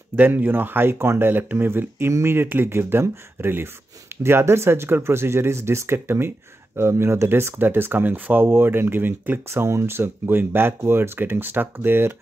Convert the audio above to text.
Then, you know, high condylectomy will immediately give them relief. The other surgical procedure is discectomy. You know, the disc that is coming forward and giving click sounds, going backwards, getting stuck there.